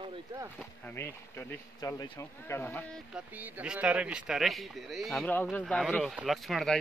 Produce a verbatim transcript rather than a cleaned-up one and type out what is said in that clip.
हामी टोली चल्दैछौँ उकालोमा बिस्तारै बिस्तारै। हाम्रो अग्रज। हाम्रो लक्ष्मण दाई।